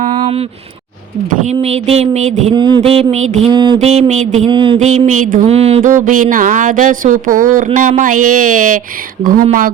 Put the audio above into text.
ధిమి ధిమి ధిందిమి ధిందిమి ధిందిమి ధుందుబినాద సుపూర్ణమయే ఘుమ.